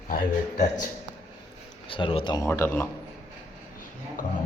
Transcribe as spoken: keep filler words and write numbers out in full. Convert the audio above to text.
Highway touch સર્વોત્તમ હોટલનો. ઘણો.